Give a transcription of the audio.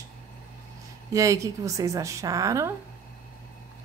E aí, o que que vocês acharam?